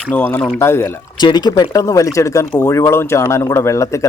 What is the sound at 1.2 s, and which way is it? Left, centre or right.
Speech, left.